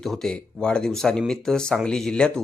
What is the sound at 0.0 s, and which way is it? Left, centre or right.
Speech, centre.